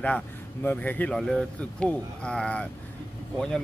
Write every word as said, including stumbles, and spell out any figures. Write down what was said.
ดาเมื่อเพที่หล่อเลตึคู่อ่า โกย